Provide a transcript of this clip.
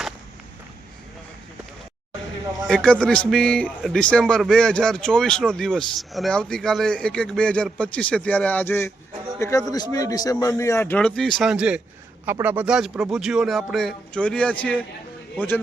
31મી December 2024નો દિવસ અને આવતીકાલે 1/1/2025 છે, ત્યારે આજે 31મી ડિસેમ્બરની આ ઢળતી સાંજે આપણા બધા જ પ્રભુજીઓને આપણે જોઈ રહ્યા છીએ ભોજન.